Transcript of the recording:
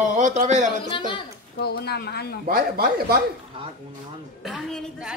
Otra vez, con una mano. Con una mano. Vaya, vaya, vaya. Ajá, con una mano.